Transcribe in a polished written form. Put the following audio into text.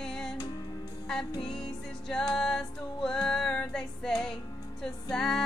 And peace is just a word they say to